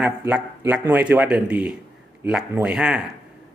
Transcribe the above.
นะครับหลักหน่วยถือว่าเดินดี หลักหน่วย 5